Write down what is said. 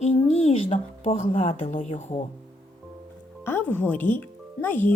І ніжно погладило його. А вгорі на